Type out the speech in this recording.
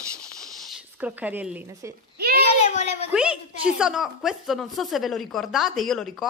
Scroccarielline, sì. Io le volevo. Qui ci sono, questo non so se ve lo ricordate, io lo ricordo.